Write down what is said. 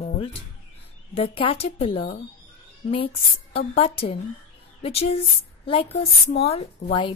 Molt, the caterpillar makes a button which is like a small white.